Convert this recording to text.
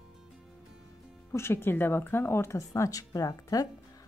Bu şekilde bakın ortasını açık bıraktık.